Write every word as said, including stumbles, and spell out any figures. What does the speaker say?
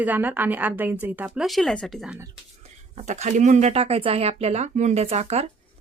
जाणार आणि अर्धा इंच इथं आपलं शिलाईसाठी जाणार. आता खाली मुंडा टाकायचा आहे आपल्याला. मुंड्याचा आकार.